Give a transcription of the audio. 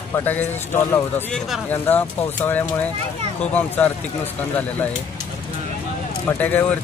फटाक्याचे stall लावत असतो. यंदा पावसाळ्यामुळे खूप आमचं आर्थिक नुकसान झालेलं आहे. फटाक्यावर.